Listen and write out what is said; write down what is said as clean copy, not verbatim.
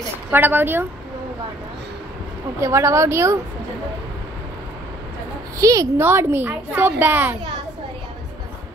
What about you? No Gana. Okay, what about you? She ignored me. So bad. Yeah, sorry, I was.